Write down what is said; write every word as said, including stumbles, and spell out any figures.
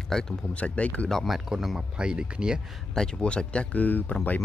ទៅទំហំសាច់ដីគឺដប់ម៉ែត្រគុណនឹងម្ភៃដូចគ្នាតែចំពោះសាច់ផ្ទះគឺប្រាំបី។